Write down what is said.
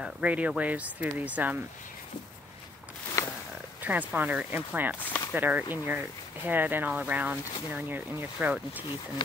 Radio waves through these transponder implants that are in your head and all around, you know, in your throat and teeth.